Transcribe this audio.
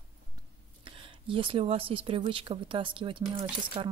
Если у вас есть привычка вытаскивать мелочь из кармана,